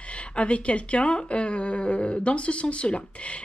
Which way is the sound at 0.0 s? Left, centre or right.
Left.